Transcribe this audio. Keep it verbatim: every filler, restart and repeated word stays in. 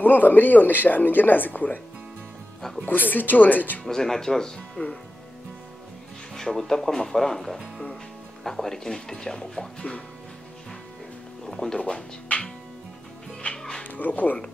Urumva miliyoni eshanu njye nazikura? Gusa icyo nzi cyo. Muze, nta kibazo. Ushobora kudakwa amafaranga, ariko hari ikindi mfite cyamukwa. Urukundo rwanjye. Urukundo.